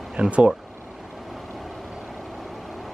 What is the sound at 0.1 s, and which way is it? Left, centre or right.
Speech, right.